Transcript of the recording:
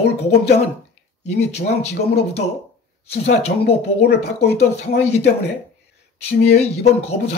서울고검장은 이미 중앙지검으로부터 수사 정보 보고를 받고 있던 상황이기 때문에 추미애의 입원 거부.